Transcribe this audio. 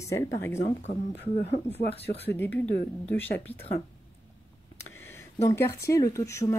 Par exemple, comme on peut voir sur ce début de chapitre. Dans le quartier, le taux de chômage